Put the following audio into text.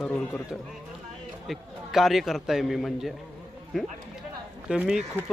Role करतोय, एक कार्यकर्ता आहे मी म्हणजे. हं? तर मी खूप.